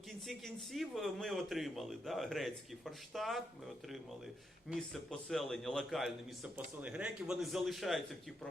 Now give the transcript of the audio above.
В кінці кінців ми отримали, да, грецький форштадт, ми отримали місце поселення, локальне місце поселення греків. Вони залишаються в тих.